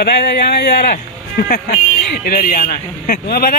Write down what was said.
पता है इधर जाना जा रहा है? इधर ही जाना है। तुम्हें पता?